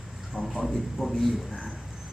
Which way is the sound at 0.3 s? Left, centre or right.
Left.